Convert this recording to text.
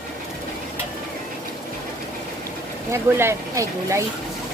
Nga gulay, ay gulay.